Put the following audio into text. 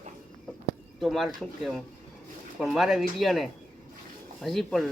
તો મારે શું કહેવું? પણ મારા વિડીયોને હજી પણ.